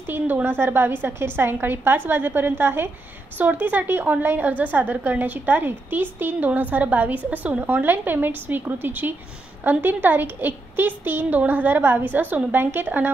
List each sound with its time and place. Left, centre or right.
0.0 s a woman's voice: right